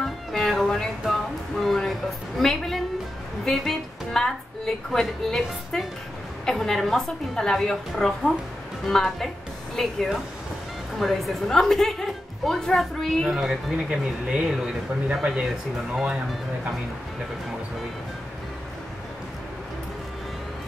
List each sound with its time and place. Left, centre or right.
0.4 s a sound: centre
3.4 s a woman's voice: centre
11.0 s a woman's voice: centre